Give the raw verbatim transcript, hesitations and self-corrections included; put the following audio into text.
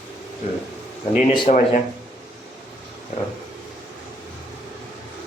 Hmm. Malinis naman siya. Oh.